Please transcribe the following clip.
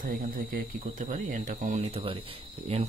এখান থেকে কি করতে পারি? এনটা কমন নিতে পারি। এন।